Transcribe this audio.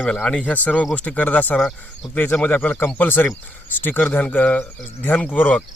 ml. आणि ह्या सर्व गोष्टी करत असताना फक्त याच्यामध्ये आपल्याला कंपल्सरी स्टिकर ध्यानपूर्वक.